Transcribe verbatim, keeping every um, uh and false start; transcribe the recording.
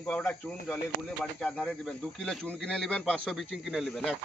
Powder চুন জলে গুলে বাড়ি চারধারে দিবেন। দু কিলো চুন কিনে নেবেন, পাঁচশো বিচিং কিনে নেবেন। এক।